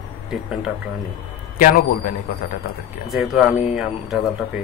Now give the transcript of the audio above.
Treatment আপনারা নিন। কেন বলবেন এই কথাটা তাদেরকে? যেহেতু আমি রেজাল্টটা পেয়েছি।